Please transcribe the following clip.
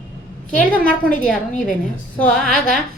ಕೇಳ್ದೆ ಮಾಡ್ಕೊಂಡಿದ್ದು ಯಾರು? ನೀವೇನೆ. ಸೊ ಆಗ.